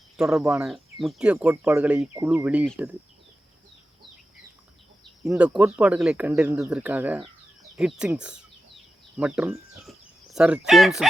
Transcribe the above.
தொடர்பான முக்கிய கோட்பாடுகளை இக்குழு வெளியிட்டது. இந்த கோட்பாடுகளை கண்டறிந்ததற்காக ஹிட்சிங்ஸ் மற்றும் சர் ஜேம்ஸ்.